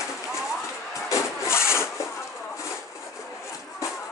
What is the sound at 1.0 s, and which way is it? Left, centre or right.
Sawing, left.